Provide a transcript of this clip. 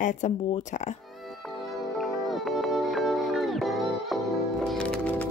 Add some water.